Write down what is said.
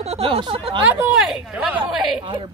No, I'm awake. I'm awake.